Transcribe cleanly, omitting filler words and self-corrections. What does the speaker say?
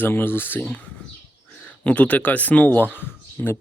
З усім. Ну, тут якась нова, не.